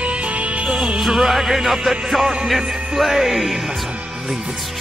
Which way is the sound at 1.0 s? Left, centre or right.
Centre.